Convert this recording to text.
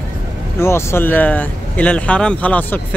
نواصل إلى الحرم. خلاص.